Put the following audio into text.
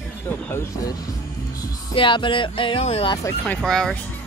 Still post this. Yeah, but it only lasts like 24 hours.